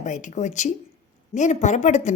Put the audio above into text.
బయటికి వచ్చి, నేను పొరపడుతున్నా.